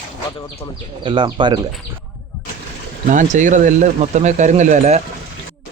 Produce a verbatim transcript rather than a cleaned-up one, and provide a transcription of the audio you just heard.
எல்லாம் பாருங்கள். நான் செய்கிறது எல்லாம் மொத்தமே கருங்கல் வேலை.